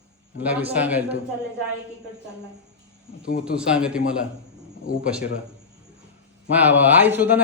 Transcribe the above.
लागली सांगायला तू. चाललंय जाळ एकीकडे चाललाय. तू तू सांगते मला उपाशी राहा. आई सुद्धा नाही.